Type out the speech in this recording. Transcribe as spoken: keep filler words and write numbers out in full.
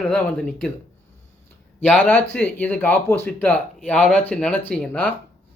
தான் வந்து நிற்குது. யாராச்சும் இதுக்கு ஆப்போசிட்டாக யாராச்சும் நினச்சிங்கன்னா.